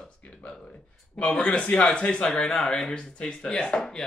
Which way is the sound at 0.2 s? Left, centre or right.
Left.